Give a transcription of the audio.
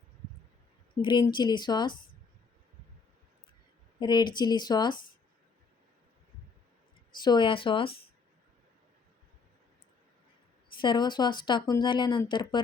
Green chilli sauce, red chilli sauce, soya sauce. सर्व sauce टाकून झाल्यानंतर परत.